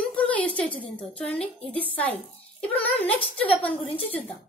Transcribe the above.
Simple గా use చేయొచ్చు దీంతో. చూడండి, ఇది సాయి. ఇప్పుడు మనం నెక్స్ట్ వెపన్ గురించి చూద్దాం.